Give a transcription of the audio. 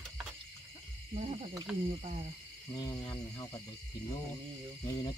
เมื่อเขาก็กินอยู่ป่า แม่งานเฮาก็ได้กินอยู่ มีอยู่ ในอยู่ใน